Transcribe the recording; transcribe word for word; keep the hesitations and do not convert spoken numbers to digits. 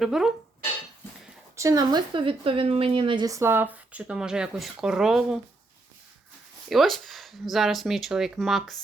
Приберу. Чи намисто від то він мені надіслав, чи то може якусь корову. І ось зараз мій чоловік Макс.